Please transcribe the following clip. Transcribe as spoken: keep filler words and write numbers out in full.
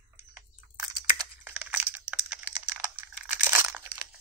(no speech)